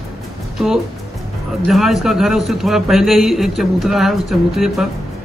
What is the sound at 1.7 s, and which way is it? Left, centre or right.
A man's voice, centre.